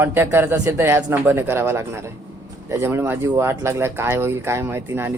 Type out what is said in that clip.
Contact करायचा असेल तर ह्याच नंबरने करावा लागणार आहे. त्याच्यामुळे माझी वाट लागला, काय होईल काय माहिती नाही. आणि.